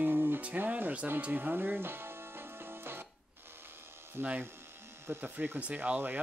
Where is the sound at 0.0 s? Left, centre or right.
Right.